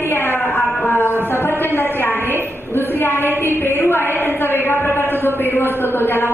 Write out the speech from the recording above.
सफरचंदाची आहे, दुसरी आहे ती पेरू आहे, त्यांचा वेगळ्या प्रकारचा जो पेरू असतो तो ज्याला.